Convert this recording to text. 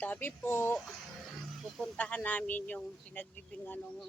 Sabi po, pupuntahan namin yung pinaglibingan ng